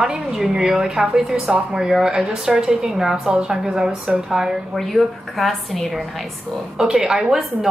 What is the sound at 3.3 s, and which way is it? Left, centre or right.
A woman's voice, centre.